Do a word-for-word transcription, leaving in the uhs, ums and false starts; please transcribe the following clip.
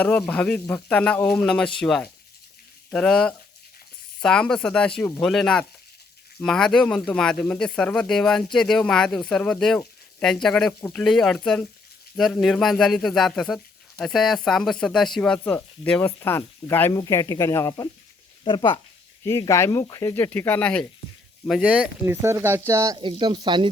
सर्व भाविक भक्तांना ओम नमः शिवाय. तर सांब सदाशिव भोलेनाथ महादेव म्हणतो. महादेव म्हणजे सर्व देवांचे देव महादेव. सर्व देव त्यांच्याकडे कुठलीही अडचण जर निर्माण झाली तर जात असत. अशा या सांब सदाशिवाचं देवस्थान गायमुख या ठिकाणी आहो आपण. तर पहा, ही गायमुख हे जे ठिकाण आहे म्हणजे निसर्गाच्या एकदम सानिध्य.